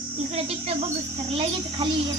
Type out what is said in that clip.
इकडे तिकडे बघ तर लगेच खाली.